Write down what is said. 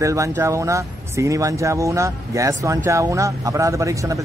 තෙල් වංචාව වුණා, සීනි වංචාව වුණා, ගෑස් වංචාව වුණා, අපරාධ පරීක්ෂණ.